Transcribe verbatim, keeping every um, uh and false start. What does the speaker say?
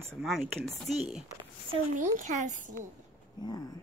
So mommy can see. So me can see. Yeah.